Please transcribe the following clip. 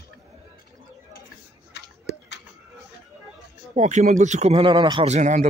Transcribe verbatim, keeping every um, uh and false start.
Bon، كيما قلت لكم هنا رانا خارجين عند.